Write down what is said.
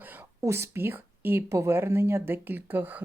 Успіх і повернення декількох.